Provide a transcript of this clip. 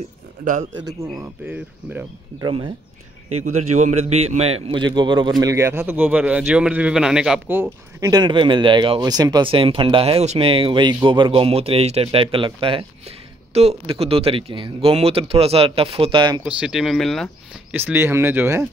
डाल, देखो वहाँ पे मेरा ड्रम है एक, उधर जीवामृत भी मुझे गोबर वोबर मिल गया था, तो गोबर जीवामृत भी बनाने का आपको इंटरनेट पे मिल जाएगा। वो सिंपल सेम फंडा है, उसमें वही गोबर गौमूत्र यही टाइप का लगता है। तो देखो दो तरीके हैं, गौमूत्र थोड़ा सा टफ होता है हमको सिटी में मिलना, इसलिए हमने जो है।